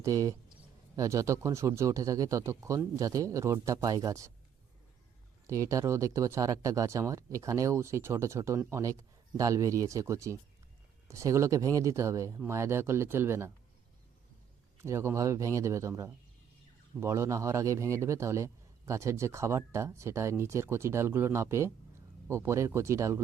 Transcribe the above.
যতক্ষণ সূর্য উঠে থাকে ততক্ষণ যাতে রোদটা পায় গাছ। তো এটারও দেখতে পাচ্ছ আর একটা গাছ আমার, এখানেও সেই ছোট ছোট অনেক ডাল বেরিয়েছে কচি, তো সেগুলোকে ভেঙে দিতে হবে, মায়া দয়া করলে চলবে না। এরকমভাবে ভেঙে দেবে তোমরা, বড় না হওয়ার আগে ভেঙে দেবে, তাহলে গাছের যে খাবারটা সেটা নিচের কচি ডালগুলো না পেয়ে ওপরের কচি ডালগুলো।